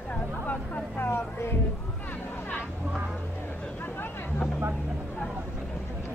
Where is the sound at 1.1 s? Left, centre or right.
Left.